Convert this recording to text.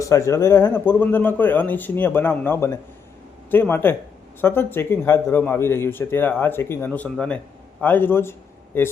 વ્યવસ્થા જળવાઈ રહે અને પોરબંદરમાં કોઈ અનિચ્છનીય બનાવ ન બને તે માટે સતત ચેકિંગ હાથ ધરવામાં આવી રહ્યું છે. ત્યારે આ ચેકિંગ અનુસંધાને આજ રોજ.